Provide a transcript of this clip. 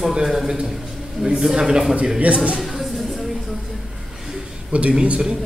For the midterm. We don't have enough material. Yes, miss. Quiz بنسوي total؟ What do you mean? Sorry?